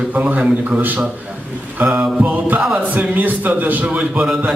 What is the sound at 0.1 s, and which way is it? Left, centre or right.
Speech, right.